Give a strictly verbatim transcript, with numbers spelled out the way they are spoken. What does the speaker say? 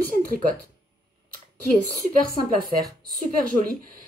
Lucienne Tricote, qui est super simple à faire, super jolie.